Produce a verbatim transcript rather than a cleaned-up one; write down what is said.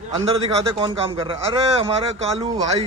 अंदर दिखाते कौन काम कर रहा है। अरे हमारा कालू भाई।